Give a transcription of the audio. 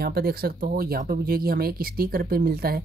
यहाँ पे देख सकते हो यहाँ पे भी जो है कि हमें एक स्टिकर पे मिलता है।